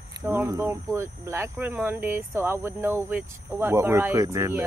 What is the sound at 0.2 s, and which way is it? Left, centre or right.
Speech, centre.